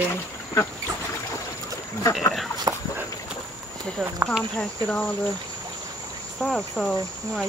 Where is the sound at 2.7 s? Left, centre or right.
Right.